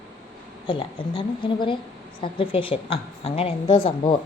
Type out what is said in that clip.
അല്ല, എന്താണ് അതിന് പറയുക, സാക്രിഫേഷൻ, അങ്ങനെ എന്തോ സംഭവം.